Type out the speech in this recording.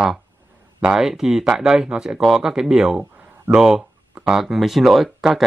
Đấy, thì tại đây nó sẽ có các cái biểu đồ, mình xin lỗi, các cái.